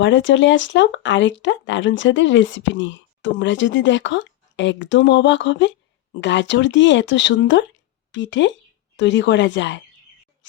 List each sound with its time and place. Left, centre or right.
0.0 s speech: left